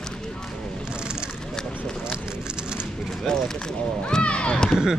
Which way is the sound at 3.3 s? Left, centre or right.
Centre.